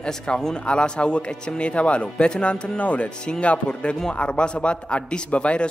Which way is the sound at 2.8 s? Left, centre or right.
Left.